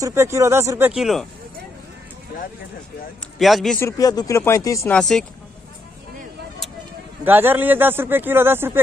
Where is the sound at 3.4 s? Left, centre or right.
Centre.